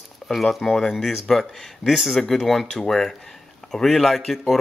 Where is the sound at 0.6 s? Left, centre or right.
Centre.